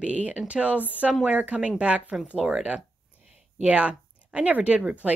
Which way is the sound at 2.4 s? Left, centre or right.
Centre.